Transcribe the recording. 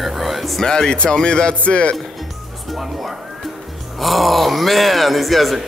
At Roy's. Maddie, tell me that's it. Just one more. Oh man, these guys are